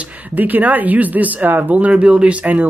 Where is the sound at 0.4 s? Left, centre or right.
Right.